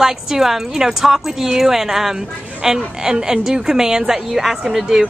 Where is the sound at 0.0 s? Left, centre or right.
Centre.